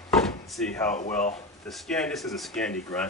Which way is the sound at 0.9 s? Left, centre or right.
Left.